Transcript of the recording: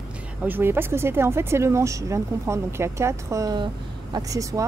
Alors, je voyais pas ce que c'était. En fait, c'est le manche, je viens de comprendre. Donc il y a 4 accessoires.